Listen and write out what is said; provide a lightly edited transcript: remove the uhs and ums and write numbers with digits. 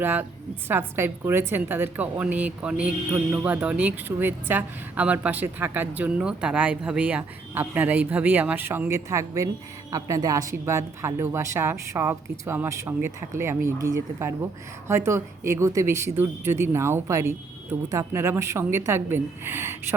Subscribe করেছেন তাদেরকে অনেক অনেক ধন্যবাদ, অনেক শুভেচ্ছা আমার পাশে থাকার জন্য। তারা এভাবেই, আপনারা এইভাবেই আমার সঙ্গে থাকবেন। আপনাদের আশীর্বাদ, ভালোবাসা সব কিছু আমার সঙ্গে থাকলে আমি এগিয়ে যেতে পারবো। হয়তো এগোতে বেশি দূর যদি নাও পারি, তবু তো আপনারা আমার সঙ্গে থাকবেন।